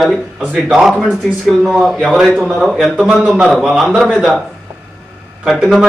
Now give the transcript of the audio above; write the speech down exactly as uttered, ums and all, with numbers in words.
అసలు ఈ డాక్యుమెంట్స్ తీసుకెళ్ళిన ఎవరైతే ఉన్నారో, ఎంతమంది ఉన్నారో వాళ్ళందరి మీద కఠినమైన.